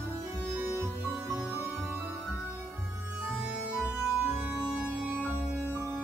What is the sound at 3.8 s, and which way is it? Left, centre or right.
Music, right.